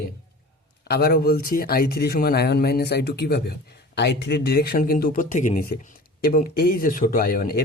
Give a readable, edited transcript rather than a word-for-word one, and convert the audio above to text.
আবারও বলছি, I3 সমান I1 minus I2 কীভাবে হয়? I3-র ডিরেকশন কিন্তু উপর থেকে নিচে এবং এই যে ছোট I1 এর।